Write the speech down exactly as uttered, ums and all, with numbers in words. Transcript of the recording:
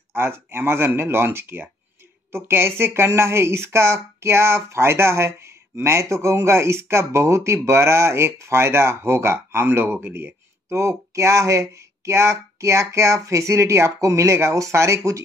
आज अमेज़न ने लॉन्च किया। तो कैसे करना है, इसका क्या फ़ायदा है, मैं तो कहूँगा इसका बहुत ही बड़ा एक फ़ायदा होगा हम लोगों के लिए। तो क्या है, क्या क्या क्या फैसिलिटी आपको मिलेगा, वो सारे कुछ।